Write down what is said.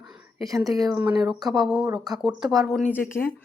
এখান থেকে মানে রক্ষা পাবো, রক্ষা করতে পারবো নিজেকে।